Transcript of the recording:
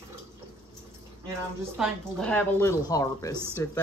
And I'm just thankful to have a little harvest at